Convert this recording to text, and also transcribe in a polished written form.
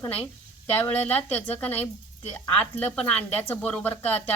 नाही त्यावेळेला त्याचं का नाही ते आतलं पण अंड्याचं बरोबर का त्या.